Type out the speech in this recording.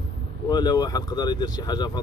ولا واحد قدر يدير شي حاجة في.